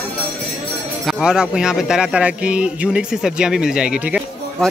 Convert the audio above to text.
और आपको यहाँ पे तरह तरह की यूनिक सी सब्जियाँ भी मिल जाएगी, ठीक है। और